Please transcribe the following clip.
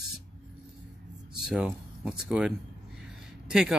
So let's go ahead and take off.